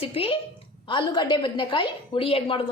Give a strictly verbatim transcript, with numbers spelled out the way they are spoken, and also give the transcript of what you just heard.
Recipe ಆಲೂಗಡ್ಡೆ ಬದನೆಕಾಯಿ ಹುಳಿ ಹೇಗೆ ಮಾಡೋದು.